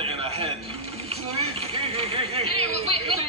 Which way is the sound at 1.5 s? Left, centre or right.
Right.